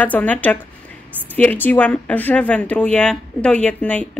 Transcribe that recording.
Sadzoneczek stwierdziłam, że wędruje do jednej